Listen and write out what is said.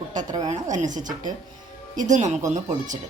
പുട്ടെത്ര വേണം അതനുസരിച്ചിട്ട് ഇത് നമുക്കൊന്ന് പൊടിച്ചെടുക്കാം.